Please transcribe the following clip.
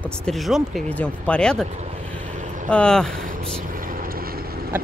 Подстрижем, приведем в порядок.